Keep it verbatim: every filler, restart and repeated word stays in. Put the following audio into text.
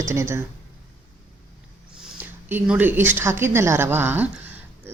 ಇದನ್ನು. ಈಗ ನೋಡಿ, ಇಷ್ಟು ಹಾಕಿದ್ನಲ್ಲ ರವಾ.